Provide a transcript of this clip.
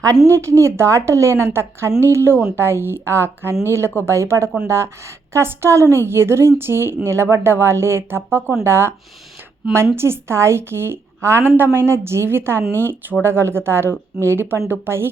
అన్నిటినీ దాటలేనంత కన్నీళ్ళు ఉంటాయి. ఆ కన్నీళ్లకు భయపడకుండా కష్టాలను ఎదురించి నిలబడ్డ వాళ్ళే తప్పకుండా మంచి స్థాయికి ఆనందమైన జీవితాన్ని చూడగలుగుతారు. మేడిపండు పై.